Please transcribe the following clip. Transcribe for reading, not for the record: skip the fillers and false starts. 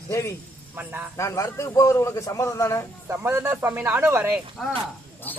தேவி. மன்னா. நான் வரத்துக்கு போவது உனக்கு சம்மதம் தானே? சம்மதம் தான் சுவாமி, நானும் வரேன்.